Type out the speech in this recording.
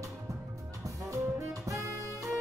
(no speech)